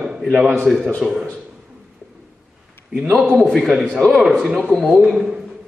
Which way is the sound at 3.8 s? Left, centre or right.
Centre.